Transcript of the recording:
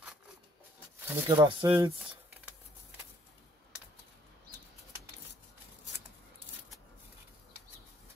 And we got our seeds.